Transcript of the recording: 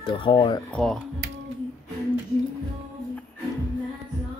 The hard car.